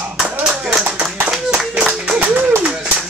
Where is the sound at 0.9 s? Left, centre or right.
Centre.